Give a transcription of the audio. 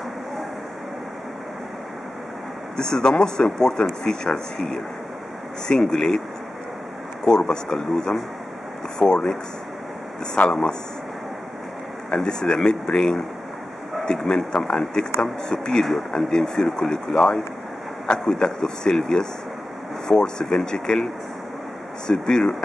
This is the most important features here. Cingulate, corpus callosum, the fornix, the thalamus, and this is the midbrain, tegmentum and tectum, superior and inferior colliculi, aqueduct of Sylvius, fourth ventricle, superior.